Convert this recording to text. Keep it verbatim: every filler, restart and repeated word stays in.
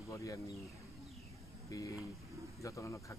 Goriani tei jotono.